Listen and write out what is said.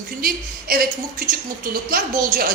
Mümkün değil. Evet, küçük mutluluklar bolca.